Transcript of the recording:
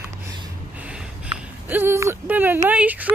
This has been a nice trip.